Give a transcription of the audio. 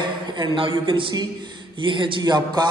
And now you can see ये है जी आपका।